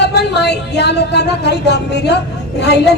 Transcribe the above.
पण या लोकांना काही गांभीर्य राहिलं.